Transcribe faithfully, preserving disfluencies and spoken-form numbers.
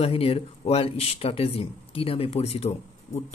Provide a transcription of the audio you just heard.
বাহিনীর war strategy কী নামে পরিচিত? উত্তর।